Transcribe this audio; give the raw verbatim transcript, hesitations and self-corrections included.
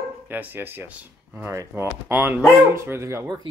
Yes, yes, yes. All right, well, on rooms where they've got working